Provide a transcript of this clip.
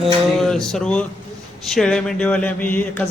सर्व शेळ्या मेंढीवाले आम्ही एका.